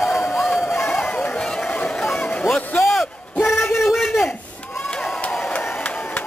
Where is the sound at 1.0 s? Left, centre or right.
Left.